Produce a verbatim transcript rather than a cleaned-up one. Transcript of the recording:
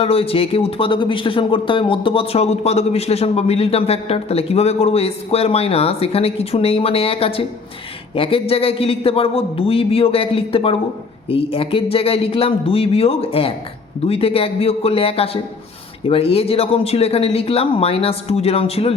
রয়েছে, একে উৎপাদকে বিশ্লেষণ করতে হবে, মধ্যপদ সহগ উৎপাদকে বিশ্লেষণ বা middle term factor. তাহলে কীভাবে করবো? এ স্কোয়ার মাইনাস, এখানে কিছু নেই মানে এক আছে, একের জায়গায় কি লিখতে পারবো? দুই বিয়োগ এক লিখতে পারবো। এই একের জায়গায় লিখলাম দুই বিয়োগ এক, দুই থেকে এক বিয়োগ করলে এক আসে। এবার এ যেরকম ছিল এখানে লিখলাম, মাইনাস টু যেরকম ছিল।